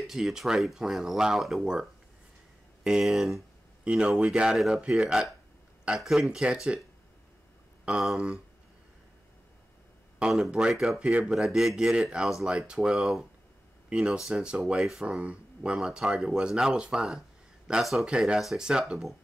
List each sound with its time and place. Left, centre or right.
0.0 s speech: centre
2.8 s speech: centre
3.8 s speech: centre
8.0 s speech: centre
10.2 s speech: centre
10.7 s speech: centre
11.0 s speech: centre
11.3 s speech: centre